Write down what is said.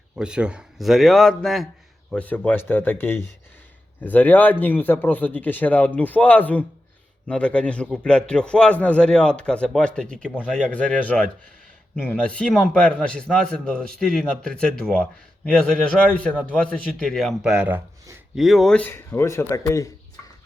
Ось о, зарядне. Ось о, бачите, отакий зарядник. Ну, це просто тільки ще на одну фазу. Надо, звісно, купляти трьохфазна зарядка. Це, бачите, тільки можна як заряджати. Ну, на 7 ампер, на 16, на 24, на 32. Ну, я заряджаюся на 24 ампера. І ось отакий.